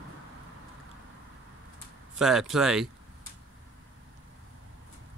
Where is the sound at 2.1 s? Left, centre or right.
Centre.